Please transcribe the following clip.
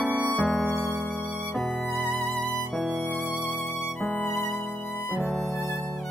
(no speech)